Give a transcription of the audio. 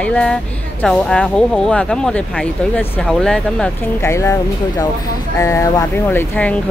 咧就好好啊！咁我哋排隊嘅時候咧，咁啊傾偈啦，咁佢就話俾我哋聽。佢。